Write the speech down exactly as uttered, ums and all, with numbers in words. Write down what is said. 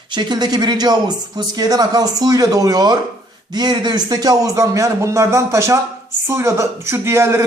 Şekildeki birinci havuz fıskiyeden akan su ile doluyor. Diğeri de üstteki havuzdan, yani bunlardan taşan suyla da şu diğerleri.